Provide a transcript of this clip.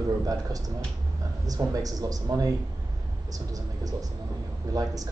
Or a bad customer. This one makes us lots of money. This one doesn't make us lots of money. We like this.